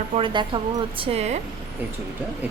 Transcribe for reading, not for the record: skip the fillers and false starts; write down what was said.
তারপরে দেখাবো হচ্ছে এই চুড়িটা।